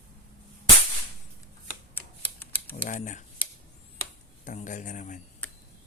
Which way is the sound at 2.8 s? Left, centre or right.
Left.